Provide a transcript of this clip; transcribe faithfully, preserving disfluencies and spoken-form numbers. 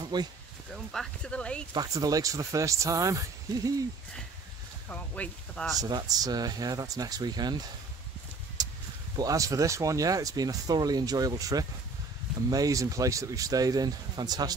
Haven't we? Going back to the lake. Back to the lakes for the first time. Can't wait for that. So that's, uh, yeah, that's next weekend. But as for this one, yeah, it's been a thoroughly enjoyable trip. Amazing place that we've stayed in. Fantastic.